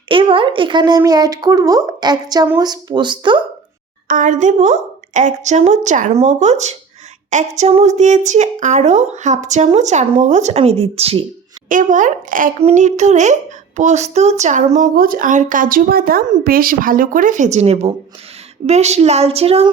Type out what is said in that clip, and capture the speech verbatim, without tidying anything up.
এবার এখানে আমি অ্যাড করব এক চামচ পোস্ত আর দেব এক চামচ চারমগজ। এক চামচ দিয়েছি, আরও হাফ চামচ চারমগজ আমি দিচ্ছি। এবার এক মিনিট ধরে পোস্ত, চারমগজ আর কাজু বাদাম বেশ ভালো করে ভেজে নেব। বেশ লালচে রং।